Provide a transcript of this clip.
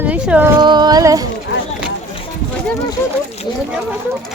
વિશાલ.